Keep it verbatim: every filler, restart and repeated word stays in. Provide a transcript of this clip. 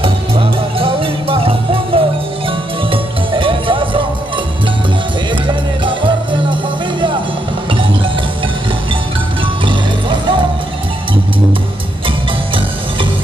Baja Kawil, baja Punto. Eso, eso. Y viene el amor de la familia. Eso, eso.